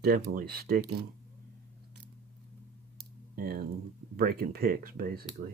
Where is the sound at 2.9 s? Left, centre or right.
Right.